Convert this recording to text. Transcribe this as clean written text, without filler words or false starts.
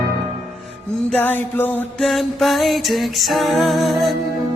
ได้โปรดเดินไปจากฉัน